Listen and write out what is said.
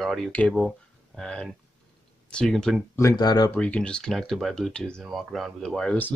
Audio cable, and so you can link that up, or you can just connect it by Bluetooth and walk around with it wirelessly.